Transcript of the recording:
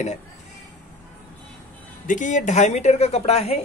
देखिए ये 2.5 मीटर का कपड़ा है।